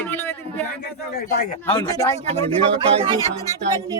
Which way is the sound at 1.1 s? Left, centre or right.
Left.